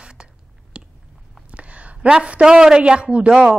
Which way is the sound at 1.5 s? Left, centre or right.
Right.